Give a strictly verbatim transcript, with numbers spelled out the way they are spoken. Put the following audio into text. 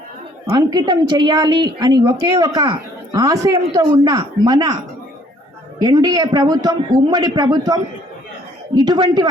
అంకితం చేయాలి అని ఒకే ఒక ఆశయంతో ఉన్న మన ఎన్డీఏ ప్రభుత్వం, ఉమ్మడి ప్రభుత్వం ఇటువంటి.